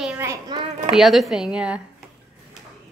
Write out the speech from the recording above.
Right, Mom? The other thing, yeah.